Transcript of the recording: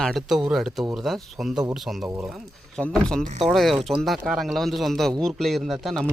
அடுத்த ஊர் அடுத்த ஊர் தான், சொந்த ஊர் சொந்த ஊர் தான். சொந்தம் சொந்தத்தோட சொந்தக்காரங்களை வந்து சொந்த ஊருக்குள்ளே இருந்தால் தான்.